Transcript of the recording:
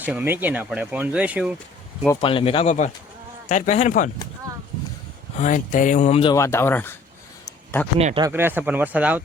મેકીને આપણે ફોન જોઈશું ગોપાલને. મેં કા ગોપાલ, તારી પાસે ને ફોન? હા, તારે હું સમજો વાતાવરણ ઢકને ઢક રહેશે, પણ વરસાદ આવતો.